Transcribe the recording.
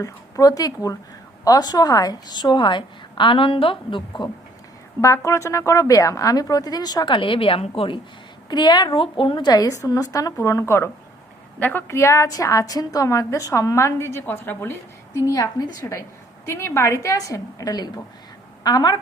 প্রতিকূল, অসহায়, সহায়, আনন্দ, দুঃখ। বাক্য রচনা করো। ব্যায়াম। আমি প্রতিদিন সকালে ব্যায়াম করি। ক্রিয়ার রূপ অনুযায়ী শূন্যস্থান পূরণ করো। দেখো, ক্রিয়া আছে, আছেন, তো আমাদের সম্মান দিয়ে যে কথাটা বলি, তিনি, আপনি, সেটাই। তিনি বাড়িতে আছেন, এটা লিখবো। আমার।